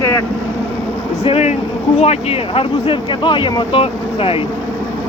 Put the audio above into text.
Як зеленкуваті гарбузи вкидаємо, то цей.